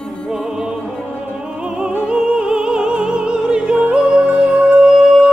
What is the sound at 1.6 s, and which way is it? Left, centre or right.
Opera, centre.